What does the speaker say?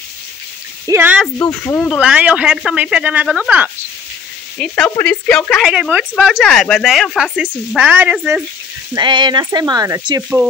E as do fundo lá eu rego também pegando água no balde. Então, por isso que eu carreguei muitos baldes de água, né? Eu faço isso várias vezes, né, na semana. Tipo,